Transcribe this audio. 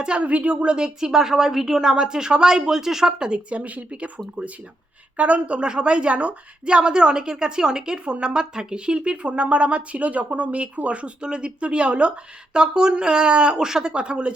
আমি ভিডিওগুলো দেখছি বা সবাই ভিডিও নামাচ্ছে, সবাই বলছে, সবটা দেখছি। আমি শিল্পীকে ফোন করেছিলাম, কারণ তোমরা সবাই জানো যে আমাদের অনেকের কাছে অনেকের ফোন নাম্বার থাকে। শিল্পীর ফোন নাম্বার আমার ছিল, যখন ও মেয়ে খুব অসুস্থ হলো, ডিপথেরিয়া হলো, তখন ওর সাথে কথা বলেছি।